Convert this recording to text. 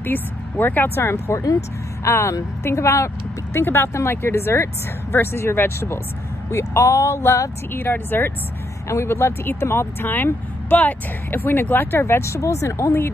These workouts are important. Think about them like your desserts versus your vegetables. We all love to eat our desserts and we would love to eat them all the time, but if we neglect our vegetables and only eat